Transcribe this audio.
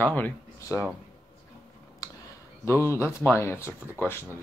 Comedy. So, that's my answer for the question.